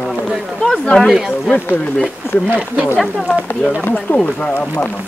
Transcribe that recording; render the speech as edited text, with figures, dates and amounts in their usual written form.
Кто за? Они выставили 17 Я говорю, ну что вы за обманом?